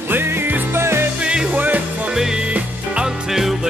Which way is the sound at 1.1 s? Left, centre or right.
Centre.